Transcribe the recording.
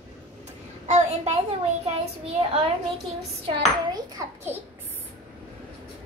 Oh, and by the way, guys, we are making strawberry cupcakes.